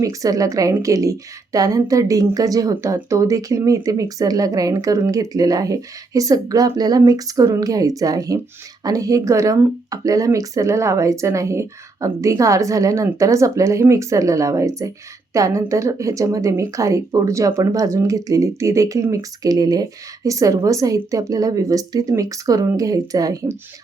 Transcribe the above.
मिक्सरला ग्राइंड केली. त्यानंतर डिंक जे होता तो देखील मी इथे मिक्सरला ग्राइंड करून घेतलेला आहे. हे सगळं आपल्याला मिक्स करून घ्यायचं आहे आणि हे गरम आपल्याला मिक्सरला लावायचं नाही, अगदी गार झाल्यानंतरच आपल्याला हे मिक्सरला लावायचं आहे. त्यानंतर ह्याच्यामध्ये मी खारीक पूड जी आपण भाजून घेतलेली ती देखील मिक्स केलेली आहे. हे सर्व साहित्य आपल्याला व्यवस्थित मिक्स करून घ्यायचं आहे.